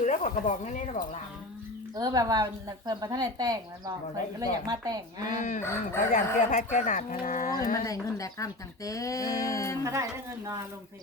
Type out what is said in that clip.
แล้วขอกระบอกนั่นนี่เราบอกหลาน เออแบบว่าเพิ่นบ่ทันได้แต่งแมันบอกเพิ่นก็เลยอยากมาแต่งงาน เขาอยากเชื่อพัดเชื่อหนาดนะ โอ้ยมันได้เงินได้คำตั้งแต่ ก็ได้เงินมาลงเพ